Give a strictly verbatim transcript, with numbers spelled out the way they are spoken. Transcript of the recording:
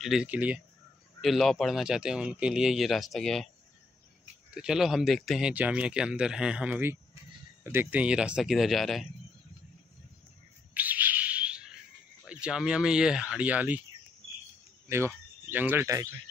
के लिए, जो लॉ पढ़ना चाहते हैं उनके लिए ये रास्ता गया है। तो चलो हम देखते हैं, जामिया के अंदर हैं हम अभी, देखते हैं ये रास्ता किधर जा रहा है। भाई जामिया में ये हरियाली देखो, जंगल टाइप है।